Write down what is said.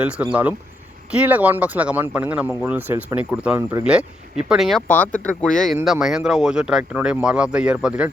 சேல்ஸ்க்கு இருந்தாலும் கீழே கமெண்ட் பாக்ஸில் கமெண்ட் பண்ணுங்கள். நம்ம உங்களுக்கு சேல்ஸ் பண்ணி கொடுத்தலாம் நண்பர்களே. இப்போ நீங்கள் பார்த்துட்டு இருக்கக்கூடிய இந்த Mahindra ஓஜோ டிராக்டருடைய model of the year பார்த்தீங்கன்னா.